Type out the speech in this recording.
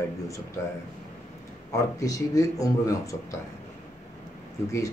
भी हो सकता है और किसी भी उम्र में हो सकता है, क्योंकि।